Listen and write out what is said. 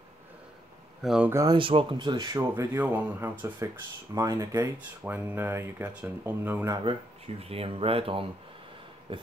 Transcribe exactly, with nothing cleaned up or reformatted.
Hello guys, welcome to this short video on how to fix MinerGate when uh, you get an unknown error. It's usually in red on.